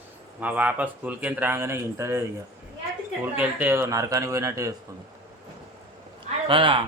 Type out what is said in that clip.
మా పాప స్కూల్కి ఎంత రాగానే ఇంటలేదు ఇక. స్కూల్కి వెళ్తే ఏదో నరకానికి పోయినట్టే చేసుకుంది కదా.